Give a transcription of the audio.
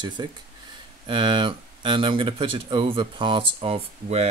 Too thick. And I'm going to put it over parts of where